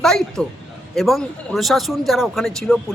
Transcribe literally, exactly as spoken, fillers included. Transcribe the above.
দায়িত্ব। এবং প্রশাসন যারা ওখানে ছিল।